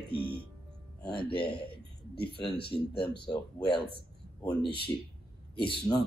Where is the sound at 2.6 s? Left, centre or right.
Centre.